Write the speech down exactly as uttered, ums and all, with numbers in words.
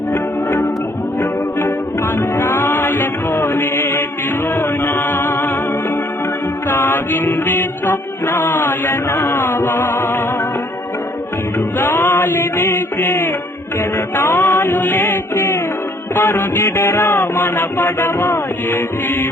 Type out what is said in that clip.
అందాల కోనేటిలోన సాగింది స్వప్నాల నావా, చిరుగాలి వీచే కెరటాలు లేచే పరుగిడరా మన పడవ. ఏ.